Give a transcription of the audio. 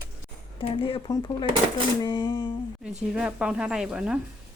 ဒါလေးအဖုံးဖုတ်လိုက်တော့မယ်။ဒီကပေါင်းထားလိုက်ပါနော်။